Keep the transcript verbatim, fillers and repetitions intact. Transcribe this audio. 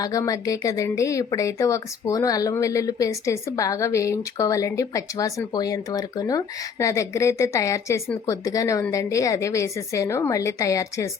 బాగా మగ్గాయి కదండి. ఇప్పుడైతే ఒక స్పూను అల్లం వెల్లుల్లి పేస్ట్ వేసి బాగా వేయించుకోవాలండి, పచ్చివాసన పోయేంత వరకును. నా దగ్గర అయితే తయారు చేసింది కొద్దిగానే ఉందండి, అదే వేసేసాను. మళ్ళీ తయారు చేసుకు.